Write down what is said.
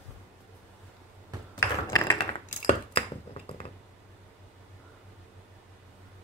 (no speech)